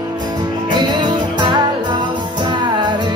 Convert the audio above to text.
And I lost sight.